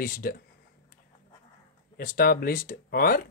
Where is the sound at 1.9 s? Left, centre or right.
Left.